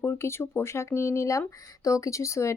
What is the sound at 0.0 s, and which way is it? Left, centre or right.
A woman's voice, left.